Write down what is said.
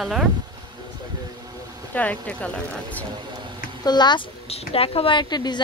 Colour, এটা আরেকটা colour আছে। তো লাস্ট দেখাবো একটা ডিজাইন।